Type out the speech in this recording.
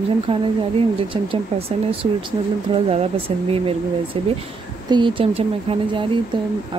खाने जा रही हूँ। मुझे चमचम पसंद है, स्वीट्स मतलब थोड़ा ज़्यादा पसंद भी है मेरे को वैसे भी। तो ये चमचम मैं खाने जा रही हूँ। तो।